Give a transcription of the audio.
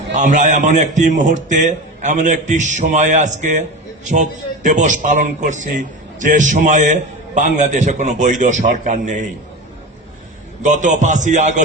আমরা এমন একটি মুহূর্তে, এমন একটি সময়ে আজকে শোক দিবস পালন করছি, যে সময়ে বাংলাদেশে কোনো বৈধ সরকার নেই। গত 5ই আগস্ট।